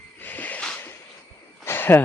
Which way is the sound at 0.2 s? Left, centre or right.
Left.